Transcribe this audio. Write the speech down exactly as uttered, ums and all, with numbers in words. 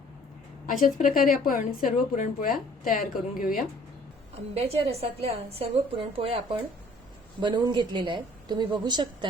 अशाच प्रकारे आपण सर्व पुरणपोळ्या तयार करून घेऊया. आंब्याच्या रसातल्या सर्व पुरणपोळ्या आपण बनवून घेतलेल्या आहेत, तुम्ही बघू शकता.